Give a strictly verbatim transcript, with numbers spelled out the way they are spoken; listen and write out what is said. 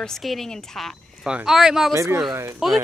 Skating and Tot. Fine. All right, Marble Squad. Maybe you're right. Well, look.